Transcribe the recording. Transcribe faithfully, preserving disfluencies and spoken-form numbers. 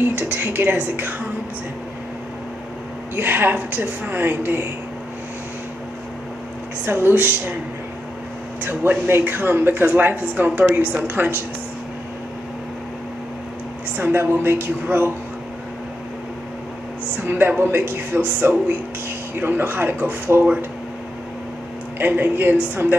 Need to take it as it comes, and you have to find a solution to what may come, because life is gonna throw you some punches. Some that will make you grow. Some that will make you feel so weak you don't know how to go forward. And again, some that